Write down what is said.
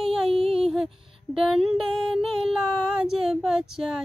आई है, डंडे ने लाज बचाई।